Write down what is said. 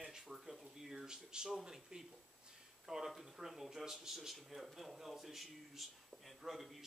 For a couple of years that so many people caught up in the criminal justice system have mental health issues and drug abuse.